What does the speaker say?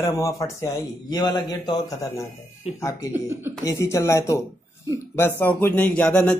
गर्म हवा फट से आएगी। ये वाला गेट तो और खतरनाक है आपके लिए, एसी चल रहा है तो बस, और कुछ नहीं, ज़्यादा न।